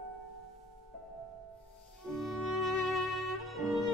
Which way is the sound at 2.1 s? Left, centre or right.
Centre.